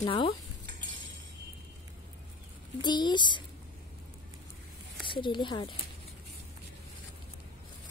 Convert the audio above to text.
Now these, it's really hard.